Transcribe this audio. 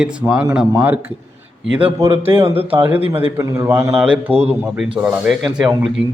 வாங்கின மார்க், இதை பொறுத்தே வந்து தகுதி மதிப்பெண்கள் வாங்கினாலே போதும் அப்படின்னு சொல்லலாம். வேகன்சி அவங்களுக்கு.